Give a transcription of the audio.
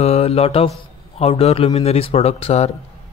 A lot of outdoor luminaries products are